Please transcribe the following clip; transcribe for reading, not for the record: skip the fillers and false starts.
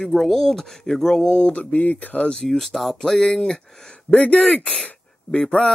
You grow old. You grow old because you stop playing. Be geek! Be proud.